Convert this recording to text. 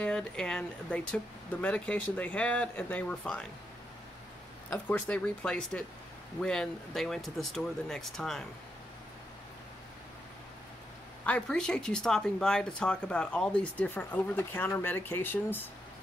And they took the medication they had and they were fine. Of course, they replaced it when they went to the store the next time. I appreciate you stopping by to talk about all these different over-the-counter medications.